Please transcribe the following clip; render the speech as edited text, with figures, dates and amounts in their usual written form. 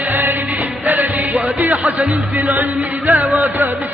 وأبي حسن في العلم إذا وافى.